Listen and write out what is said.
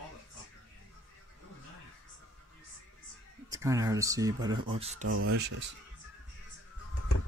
It's kind of hard to see, but it looks delicious.